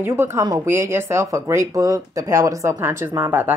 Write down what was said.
You become aware of yourself. A great book, The Power of the Subconscious Mind by Dr.